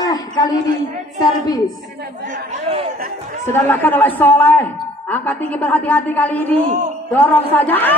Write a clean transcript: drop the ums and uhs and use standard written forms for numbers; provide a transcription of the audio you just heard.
Kali ini servis sudah dilakukan oleh Soleh. Angkat tinggi, berhati-hati kali ini. Dorong saja.